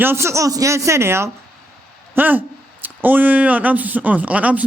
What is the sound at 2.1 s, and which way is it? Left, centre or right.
Speech, right.